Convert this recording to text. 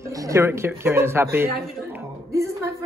Kieran is happy. This is my